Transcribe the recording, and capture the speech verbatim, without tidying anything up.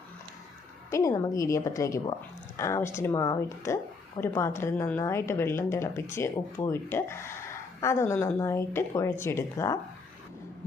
പിന്നെ നമുക്ക് ഇടിയപ്പത്തിലേക്ക് പോകാം. ആവശ്യത്തിന് മാവെടുത്ത് ഒരു പാത്രത്തിൽ നന്നായിട്ട് വെള്ളം തിളപ്പിച്ച് ഉപ്പും ഇട്ട് അതൊന്ന് നന്നായിട്ട് കുഴച്ചെടുക്കുക.